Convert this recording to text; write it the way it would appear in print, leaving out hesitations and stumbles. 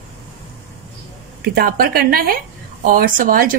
किताब पर करना है और सवाल।